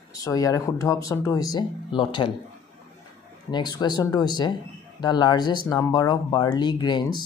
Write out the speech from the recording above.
চ' ইয়াৰে শুদ্ধ অপশ্যনটো হৈছে লথেল। নেক্সট কুৱেশ্যনটো হৈছে, the largest number of barley grains.